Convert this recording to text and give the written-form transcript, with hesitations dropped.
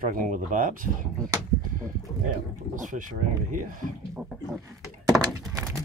Struggling with the barbs. Now, put this fish around over here.